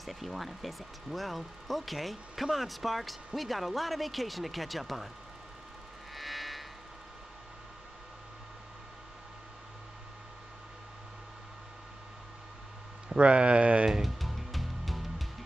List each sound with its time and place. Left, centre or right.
0.0 s speech: centre
6.1 s music: centre
13.1 s speech: right
14.0 s music: centre